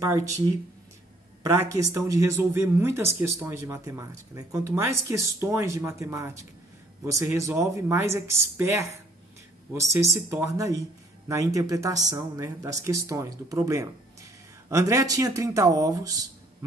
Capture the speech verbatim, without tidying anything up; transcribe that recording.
Partir para a questão de resolver muitas questões de matemática, né? Quanto mais questões de matemática você resolve, mais expert você se torna aí na interpretação, né, das questões, do problema. André tinha trinta ovos.